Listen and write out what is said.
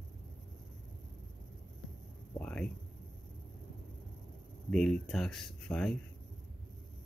Why? Daily task 5.